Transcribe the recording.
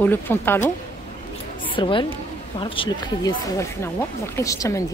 Le pantalon، السروال، ما عرفتش le prix ديال السروال فين هو، ما لقيتش الثمن.